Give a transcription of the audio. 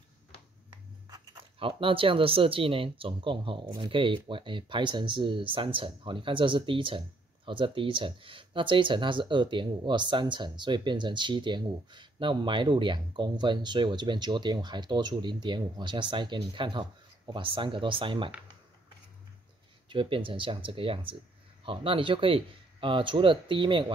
好，那这样的设计呢，总共哈，我们可以排成是3层。好，你看这是第一层，好，这第一层，那这一层它是2.5或3层，所以变成7.5。那我埋入2公分，所以我这边9.5还多出0.5。我现在塞给你看哈，我把3个都塞满，就会变成像这个样子。好，那你就可以除了第一面。